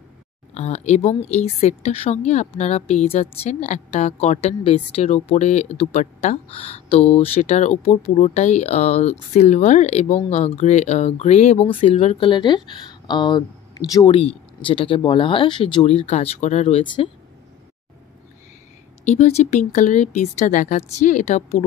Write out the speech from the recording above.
এবং এই সেটটার সঙ্গে আপনারা পেয়ে যাচ্ছেন একটা কটন বেস্টের ওপরে দুপাট্টা। তো সেটার ওপর পুরোটাই সিলভার এবং গ্রে এবং সিলভার কালারের জরি যেটাকে বলা হয়, সেই জরির কাজ করা রয়েছে। এবার যে পিঙ্ক কালারের পিসটা দেখাচ্ছি, এটা পুরো।